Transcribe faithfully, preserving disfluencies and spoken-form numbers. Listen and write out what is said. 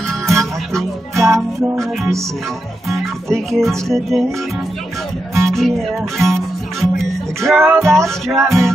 I think I'm gonna be sad. I think it's today. Yeah. The girl that's driving.